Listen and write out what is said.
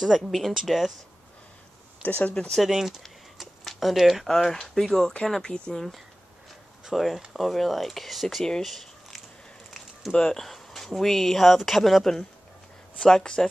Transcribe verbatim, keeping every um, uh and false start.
Is like beaten to death. This has been sitting under our big old canopy thing for over like six years. But we have a cabin up in Flagstaff.